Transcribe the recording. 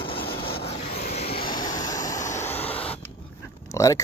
Let it